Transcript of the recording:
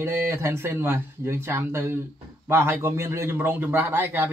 ទេ Tencent បាទយើងចាំទៅបាទហើយក៏មានរឿងចម្រុងចម្រាស់ដែរកាល។